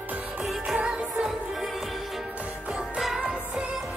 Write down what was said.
이 감성들을 꼭 다시.